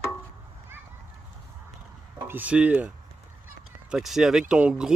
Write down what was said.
Puis c'est... Fait que c'est avec ton gros.